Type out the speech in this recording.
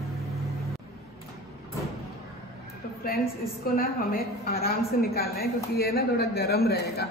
तो फ्रेंड्स इसको ना हमें आराम से निकालना है क्योंकि ये ना थोड़ा गर्म रहेगा।